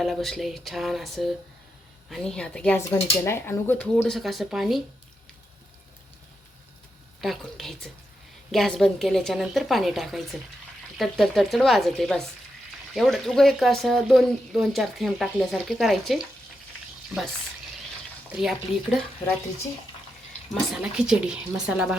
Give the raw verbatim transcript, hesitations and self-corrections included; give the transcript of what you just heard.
बसलंय छान असं. आणि हे आता गॅस बंद केला आहे आणि उगं थोडंसं कसं पाणी टाकून घ्यायचं. गॅस बंद केल्याच्या नंतर पाणी टाकायचं. तडतड तडतड वाजत आहे बस एवढंच. उगं एक असं दोन दोन चार थेंब टाकल्यासारखे करायचे बस. तरी आपली इकडं रात्रीची मसाला खिचडी, मसाला भात.